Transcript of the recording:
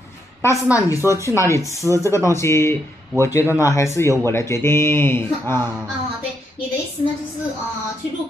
但是呢，你说去哪里吃这个东西，我觉得呢，还是由我来决定啊。啊，对，你的意思呢，就是去路。